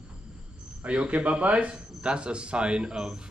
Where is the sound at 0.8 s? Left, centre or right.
Right.